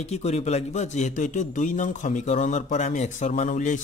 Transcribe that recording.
কি কৰিব লাগিব? যিহেতু এইটো 2 নং সমীকৰণৰ পৰা আমি এক্সৰ মান উলিয়াইছোঁ।